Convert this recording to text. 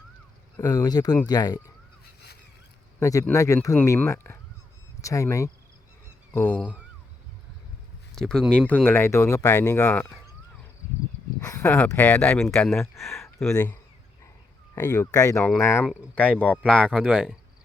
เออไม่ใช่ผึ้งใหญ่ น่าจะเป็นผึ้งมิ้มอ่ะ ใช่ไหม โอ้ จะผึ้งมิ้มผึ้งอะไรโดนเข้าไปนี่ก็ แพ้ได้เหมือนกันนะ ดูดิ ให้อยู่ใกล้หนองน้ำใกล้บ่อปลาเขาด้วย